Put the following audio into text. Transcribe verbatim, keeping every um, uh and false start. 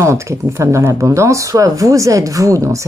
qui est une femme dans l'abondance, soit vous êtes vous dans cette